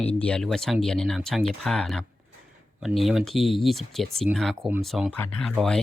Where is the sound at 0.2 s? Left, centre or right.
Centre.